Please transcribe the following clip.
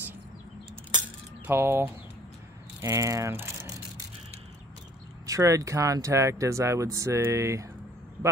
Tall, and tread contact, as I would say, about